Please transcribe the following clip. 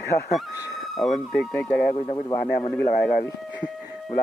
अमन देखते हैं क्या क्या, कुछ ना कुछ बहाने अमन भी लगाएगा अभी। बोला।